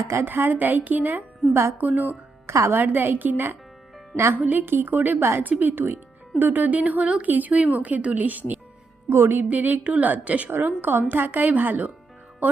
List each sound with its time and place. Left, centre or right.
0.1 s a woman's voice: right
2.5 s speech: right
2.7 s a woman's voice: right
9.0 s speech: right
9.4 s a woman's voice: right